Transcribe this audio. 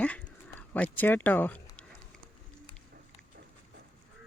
വച്ചേട്ടോ.